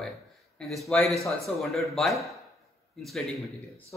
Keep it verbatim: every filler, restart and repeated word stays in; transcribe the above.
And this wire is also wounded by insulating material. So